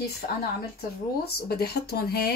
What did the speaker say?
كيف أنا عملت الروس وبدي احطهم هيك.